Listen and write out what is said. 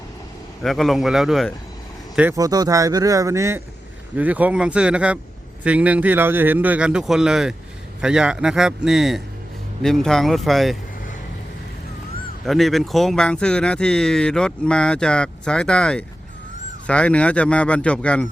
แล้วก็ลงไปแล้วด้วย Take photo ถ่ายไปเรื่อยวันนี้ อยู่ที่โค้งบางซื่อนะครับ สิ่งหนึ่งที่เราจะเห็นด้วยกันทุกคนเลย ขยะนะครับ นี่ริมทางรถไฟ แล้วนี่เป็นโค้งบางซื่อนะที่รถมาจากสายใต้ สายเหนือจะมาบรรจบกัน